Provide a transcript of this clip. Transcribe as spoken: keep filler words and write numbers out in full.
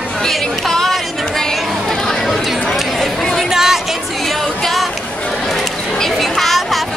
Getting caught in the rain. Do, do. If you're not into yoga, if you have half a